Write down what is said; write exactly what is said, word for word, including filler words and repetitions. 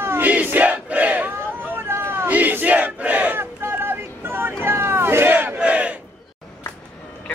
Y siempre. Ahora. Y siempre. Hasta la victoria. Siempre.